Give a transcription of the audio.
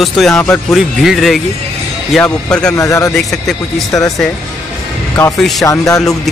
दोस्तों यहाँ पर पूरी भीड़ रहेगी। ये आप ऊपर का नज़ारा देख सकते हैं, कुछ इस तरह से है, काफ़ी शानदार लुक।